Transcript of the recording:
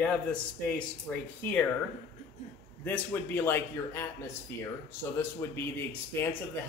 You have this space right here. This would be like your atmosphere. So this would be the expanse of the